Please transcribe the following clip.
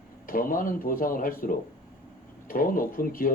더 많은 보상을 할수록 더 높은 기여.